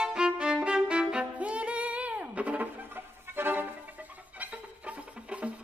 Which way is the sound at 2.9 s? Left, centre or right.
Right.